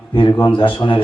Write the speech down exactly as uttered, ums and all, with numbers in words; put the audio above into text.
পীরগঞ্জ আসনের।